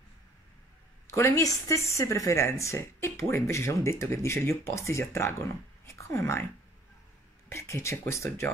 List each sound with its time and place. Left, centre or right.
1.1 s speech: centre
7.5 s speech: centre